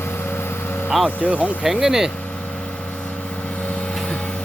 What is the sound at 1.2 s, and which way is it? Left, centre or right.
Speech, centre.